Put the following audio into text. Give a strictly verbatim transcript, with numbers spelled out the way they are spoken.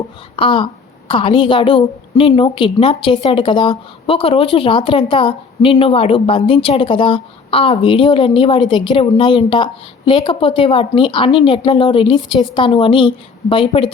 ఆ కాళీగాడు నిన్ను కిడ్నాప్ చేశాడు కదా, ఒకరోజు రాత్రంతా నిన్ను వాడు బంధించాడు కదా, ఆ వీడియోలన్నీ వాడి దగ్గర ఉన్నాయంట, లేకపోతే వాటిని అన్ని నెట్లలో రిలీజ్ చేస్తాను అని భయపెడుతూ.